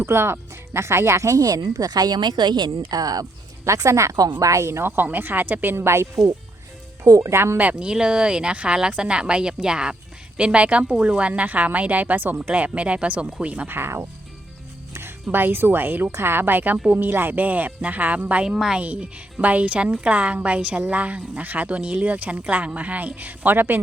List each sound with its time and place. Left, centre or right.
0.0 s speech: right
3.6 s speech: right
4.1 s a woman's voice: right
5.7 s speech: right
7.0 s speech: right
7.6 s a woman's voice: centre
13.7 s a woman's voice: right
14.9 s a woman's voice: right
18.4 s speech: centre
18.8 s a woman's voice: right